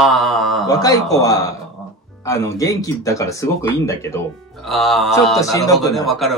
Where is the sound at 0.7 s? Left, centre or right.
Centre.